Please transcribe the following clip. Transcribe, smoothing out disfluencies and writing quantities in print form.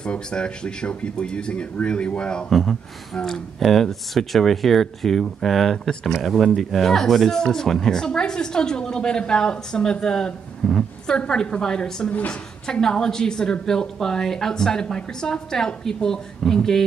Folks that actually show people using it really well. And let's switch over here to this demo. Evelyn, what is this one here? So Bryce has told you a little bit about some of the third-party providers, some of these technologies that are built by outside of Microsoft to help people engage.